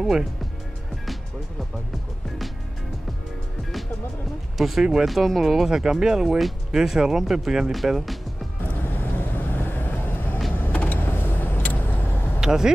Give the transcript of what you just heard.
Güey. Por eso la pagué en corto. ¿Esta madre, no? Pues sí, güey, todos los vas a cambiar, güey. Y si se rompe, pues ya ni pedo. ¿Así?